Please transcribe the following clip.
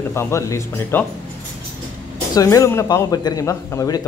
இந்த பாம்பை ரிலீஸ் பண்ணிட்டோம். ஸோ மேலும் என்ன பாம்பை பற்றி தெரிஞ்சுன்னா நம்ம வீடியோ.